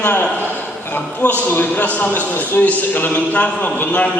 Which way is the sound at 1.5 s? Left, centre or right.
Left.